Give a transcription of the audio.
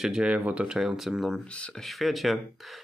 Się dzieje w otaczającym nam świecie.